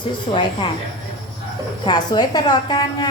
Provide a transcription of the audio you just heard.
สวยๆค่ะ ค่ะสวยตลอดการงาน